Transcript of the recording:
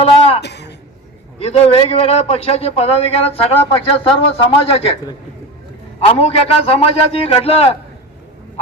इथं वेगवेगळ्या पक्षाचे पदाधिकारी आहेत, सगळ्या पक्षात सर्व समाजाचे. अमुक एका समाजात घडलं.